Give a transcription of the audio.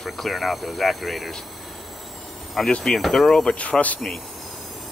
For clearing out those Accurators. I'm just being thorough, but trust me,